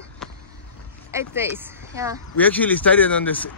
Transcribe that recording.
8 days, yeah. We actually started on this.